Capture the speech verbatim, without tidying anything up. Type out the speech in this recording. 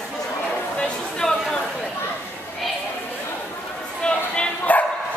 But she's still a conflict. So stand.